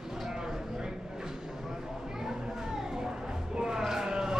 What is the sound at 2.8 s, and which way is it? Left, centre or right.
Music, centre.